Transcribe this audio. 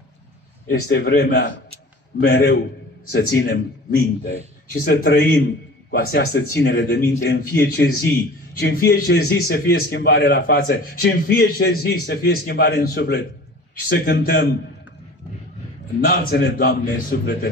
Este vremea mereu să ținem minte și să trăim cu această ținere de minte în fiecare zi și în fiecare zi să fie schimbare la față și în fiecare zi să fie schimbare în suflet și să cântăm: Înalță-ne, Doamne, sufletele.